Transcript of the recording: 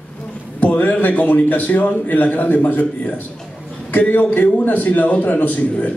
Poder de comunicación en las grandes mayorías. Creo que una sin la otra no sirven.